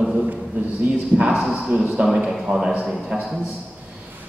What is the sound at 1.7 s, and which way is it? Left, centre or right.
Speech, right.